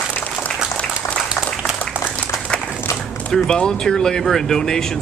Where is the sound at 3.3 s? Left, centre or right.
Centre.